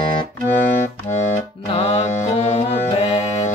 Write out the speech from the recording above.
ना को बैर।